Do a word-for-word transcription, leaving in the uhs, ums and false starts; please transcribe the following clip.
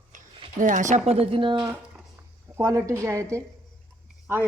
तर अशा पद्धतीनं क्वालिटी जी आहे ते आहे.